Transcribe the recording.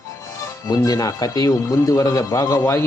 ಮುಂದಿನ ಕಥೆಯು ಮುಂದುವರೆದ ಭಾಗವಾಗಿ.